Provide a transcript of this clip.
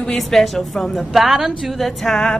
Be special from the bottom to the top.